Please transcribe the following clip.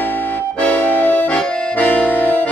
(no speech)